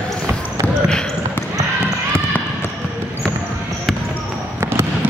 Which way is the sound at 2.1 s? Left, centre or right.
Left.